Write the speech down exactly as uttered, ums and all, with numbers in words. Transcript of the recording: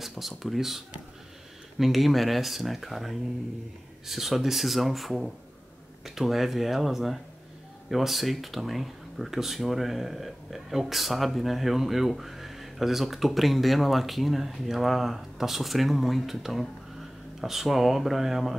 Passar por isso. Ninguém merece, né, cara? E se sua decisão for que tu leve elas, né? Eu aceito também, porque o Senhor é, é, é o que sabe, né? Eu, eu às vezes eu que tô prendendo ela aqui, né? E ela tá sofrendo muito, então a sua obra é a,